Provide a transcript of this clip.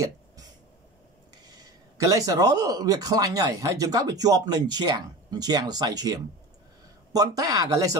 កូលេស្តេរ៉ុលវាខ្លាញ់ហើយ ហើយជួនកាលវាជាប់នៅឆាំងសរសៃឈាម ប៉ុន្តែអាកូលេស្